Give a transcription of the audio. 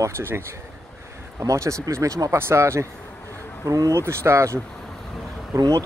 Morte, gente. A morte é simplesmente uma passagem por um outro estágio, por um outro.